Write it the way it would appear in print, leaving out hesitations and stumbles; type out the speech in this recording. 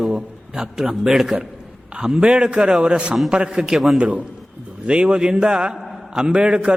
Doctor Ambedkar. Ambedkar ಅವರ ಸಂಪರ್ಕಕ್ಕೆ ಬಂದರು. ದುರ್ದೈವದಿಂದ ಅಂಬೇಡ್ಕರ್.